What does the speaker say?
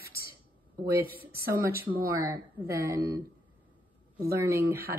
With so much more than learning how